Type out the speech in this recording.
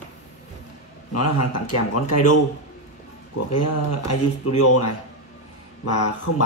Nó là hàng tặng kèm con Kaido của cái IU Studio này và không bán.